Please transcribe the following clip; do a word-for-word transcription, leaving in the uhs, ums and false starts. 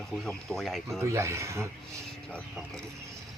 คุณผู้ชมตัวใหญ่เกิน มันตัวใหญ่ เอาสองตัวนี้